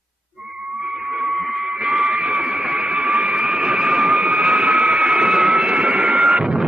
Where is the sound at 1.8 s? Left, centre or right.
Centre.